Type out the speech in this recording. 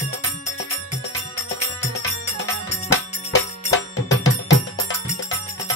(no speech)